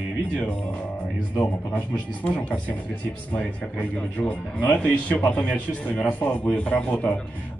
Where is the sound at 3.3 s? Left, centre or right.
Left.